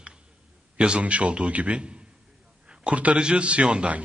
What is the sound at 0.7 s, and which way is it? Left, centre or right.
A man's voice, right.